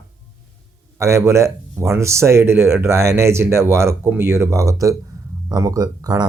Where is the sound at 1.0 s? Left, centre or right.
Right.